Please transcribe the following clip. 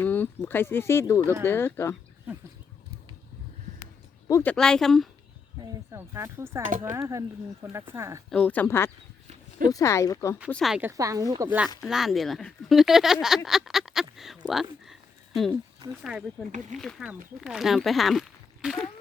บ่ใครซีดดูดอกเด้อก็ปลูกจากไรครับ ให้สัมภาษณ์ผู้ชายว่าเพิ่นเป็นคนรักษา โอ้สัมผัสผู้ชายว่าก็ผู้ชายก็ฟังอยู่กับละล้านเดียวล่ะ วะ ผู้ชายเป็นคนเฮ็ดให้ไปถามผู้ชาย ไปหาม